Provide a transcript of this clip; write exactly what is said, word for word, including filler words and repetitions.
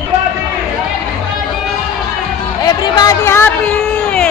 Everybody happy!